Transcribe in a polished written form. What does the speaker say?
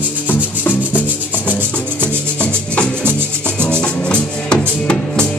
(no speech)